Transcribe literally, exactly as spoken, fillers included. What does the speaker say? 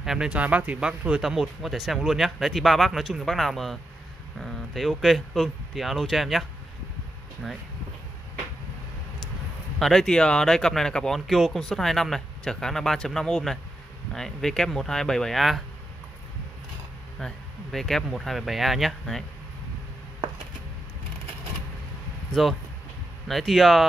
Em lên cho hai bác thì bác thôi tám một cũng có thể xem luôn nhá. Đấy thì ba bác nói chung là bác nào mà uh, thấy ok ưng thì alo cho em nhá. Đấy. Ở đây thì uh, đây cặp này là cặp Onkyo công suất hai năm này, trở kháng là ba chấm năm ôm này. Đấy, W một hai bảy bảy A. Đây, W một hai bảy bảy A nhá. Đấy. Rồi. Đấy thì uh,